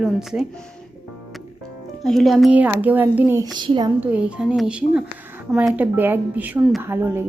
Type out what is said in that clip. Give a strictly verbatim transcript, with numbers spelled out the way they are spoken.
আসলে আমি এর আগেও একদিন এসেছিলাম, তো এইখানে এসে না আমার একটা ব্যাগ ভীষণ ভালো লেগেছে।